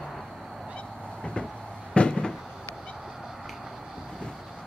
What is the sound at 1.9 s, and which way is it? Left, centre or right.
Cupboard open or close, left.